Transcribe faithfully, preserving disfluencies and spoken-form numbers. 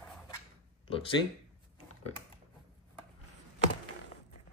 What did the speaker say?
Look, see? Look.